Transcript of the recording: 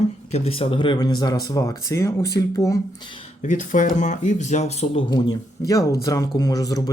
50 гривень зараз в акції у Сільпо від Ферма, і взяв сулугуні. Я от зранку можу зробити.